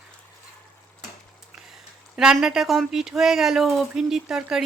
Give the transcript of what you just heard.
রান্নাটা কমপ্লিট হয়ে গেল, ভিন্ডির তরকারি।